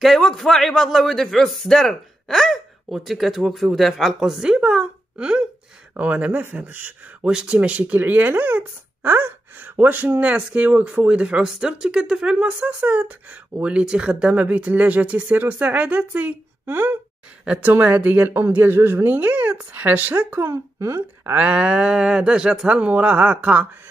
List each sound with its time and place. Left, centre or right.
0.0 s speech: centre; by 7.2 s right
7.2 s speech: centre
20.4 s a woman's voice: right
21.4 s speech: centre